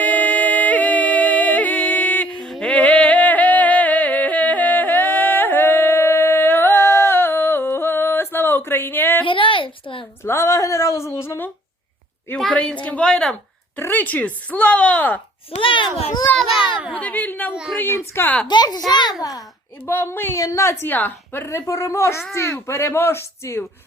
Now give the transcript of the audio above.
Слава Україні! Героям слава! Слава генералу Залужному і українським воїнам! Тричі слава! Слава! Слава! Буде вільна українська! Держава! Бо ми є нація переможців, переможців!